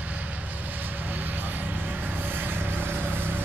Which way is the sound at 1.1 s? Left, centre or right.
Right.